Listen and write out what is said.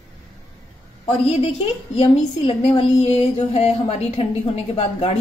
और ये देखिए यमी सी लगने वाली ये जो है हमारी ठंडी होने के बाद गाढ़ी।